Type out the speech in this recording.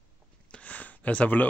Let's have a little